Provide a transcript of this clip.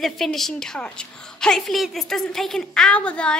The finishing touch. Hopefully this doesn't take an hour though.